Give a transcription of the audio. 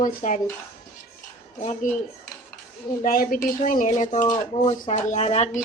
જ સારી. રાગી ડાયાબિટીસ હોય ને એને તો બહુ જ સારી આ રાગી.